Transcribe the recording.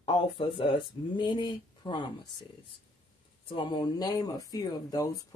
offers us many promises. So I'm going to name a few of those